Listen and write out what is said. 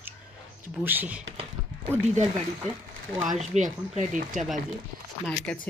বসি। ও দিদার বাড়িতে, ও আসবে এখন প্রায় 1:30 বাজে। মায়ের কাছে।